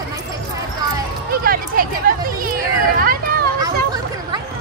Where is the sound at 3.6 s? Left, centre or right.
Centre.